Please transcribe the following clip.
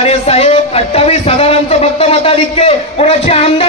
अरे साहेब, 28,000चं फक्त मताधिक्य, पुराचे आमदार.